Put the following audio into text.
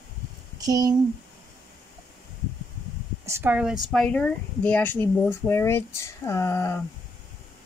King Scarlet Spider. They actually both wear it.